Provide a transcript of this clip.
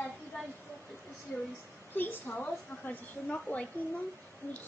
If you guys don't like the series, please tell us, because if you're not liking them, we